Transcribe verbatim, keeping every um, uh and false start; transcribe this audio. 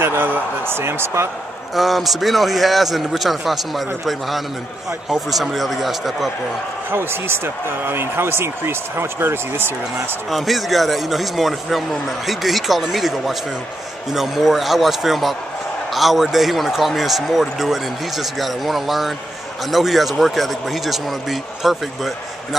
That, uh, that Sam spot? Um, Sabino, he has, and we're trying to find somebody to play behind him, and hopefully some of the other guys step up. Uh, How has he stepped up? I mean, how has he increased? How much better is he this year than last year? Um, he's a guy that, you know, he's more in the film room now. He he calling me to go watch film. You know, more. I watch film about an hour a day. He want to call me in some more to do it, and he's just a guy that want to learn. I know he has a work ethic, but he just want to be perfect. But, you know,